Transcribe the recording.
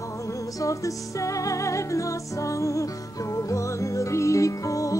Songs of the seven are sung, no one recalls.